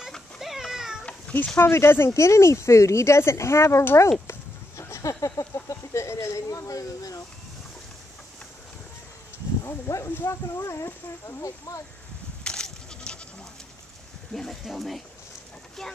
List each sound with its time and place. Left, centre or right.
0.4 s cat: centre
1.3 s a sound: centre
1.6 s speech: left
9.7 s speech: left
12.4 s goat: centre
14.3 s speech: centre